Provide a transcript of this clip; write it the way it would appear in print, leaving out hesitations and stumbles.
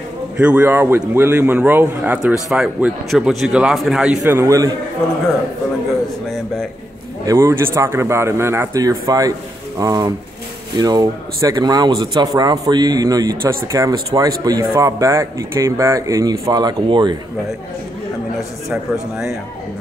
Here we are with Willie Monroe after his fight with Triple G Golovkin. How you feeling, Willie? Feeling good, feeling good. Just laying back. And we were just talking about it, man. After your fight, you know, second round was a tough round for you. You know, you touched the canvas twice, but you fought back, you came back, and you fought like a warrior. Right. I mean, that's just the type of person I am. You know?